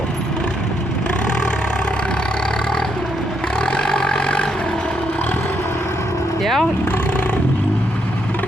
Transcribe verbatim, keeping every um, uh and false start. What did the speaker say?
เดี๋ยว